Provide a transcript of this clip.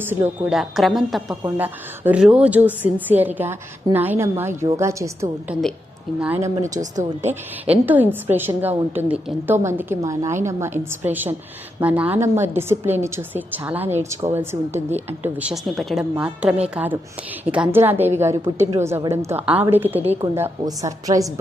లో కూడా క్రమం తప్పకుండా రోజు సిన్సియర్గా నాయనమ్మ యోగా చేస్తూ ఉంటుంది. ఈ నాయనమ్మని చూస్తూ ఉంటే ఎంతో ఇన్స్పిరేషన్గా ఉంటుంది. ఎంతోమందికి మా నాయనమ్మ ఇన్స్పిరేషన్, మా నానమ్మ డిసిప్లిన్ని చూసి చాలా నేర్చుకోవాల్సి ఉంటుంది అంటూ విషెస్ని పెట్టడం మాత్రమే కాదు, ఇక అంజనాదేవి గారి పుట్టినరోజు అవ్వడంతో ఆవిడకి తెలియకుండా ఓ సర్ప్రైజ్.